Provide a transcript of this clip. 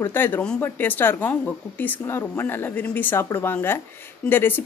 கொடுத்தா இது ரொம்ப டேஸ்ட்டாக இருக்கும். உங்கள் குட்டீஸ்ங்கெலாம் ரொம்ப நல்லா விரும்பி சாப்பிடுவாங்க. இந்த ரெசிபி.